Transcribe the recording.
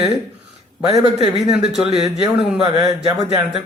பயபக்தியை வீண் என்று சொல்லி தேவனுக்கு முன்பாக ஜப தியானத்தை.